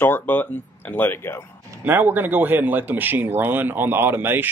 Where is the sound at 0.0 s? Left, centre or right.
Left.